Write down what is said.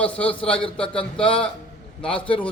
ಸದಸ್ಯರಾಗಿರ್ತಕ್ಕಂಥ Nasir.